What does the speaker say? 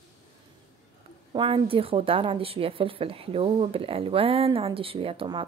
وعندي خضار، عندي شوية فلفل حلو بالألوان، عندي شوية طماطم.